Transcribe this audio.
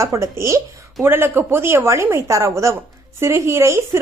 பலப்படுத்தி உடலுக்கு புதிய வலிமை தர உதவும். சிறுகீரை.